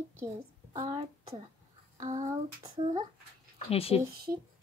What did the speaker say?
8 artı 6 Eşit. Eşit.